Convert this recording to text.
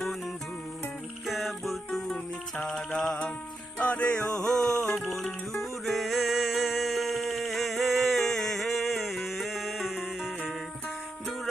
বন্ধু কেবল তুমি ছাড়া। আরে ও বন্ধু রে।